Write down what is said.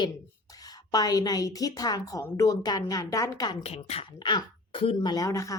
ไปในทิศทางของดวงการงานด้านการแข่งขันอ่ะขึ้นมาแล้วนะคะ